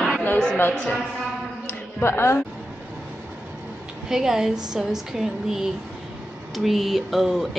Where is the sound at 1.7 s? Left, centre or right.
Left.